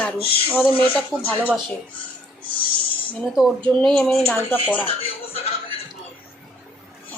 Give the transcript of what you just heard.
নাড়ু আমাদের মেয়েটা খুব ভালোবাসে, মানে তো ওর জন্যই আমি এই নাড়ুটা করা।